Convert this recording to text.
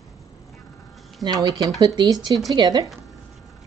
Now we can put these two together.